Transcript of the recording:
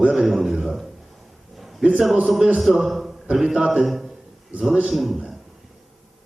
Районної ради. Від себе особисто привітати з величним днем.